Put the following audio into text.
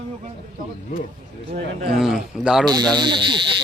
দারুণ দারুণ।